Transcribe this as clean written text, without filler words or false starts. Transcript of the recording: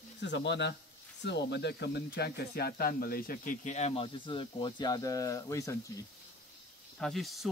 是什么呢？是我们的 Kementerian Kesihatan Malaysia KKM 哦，就是国家的卫生局，他去。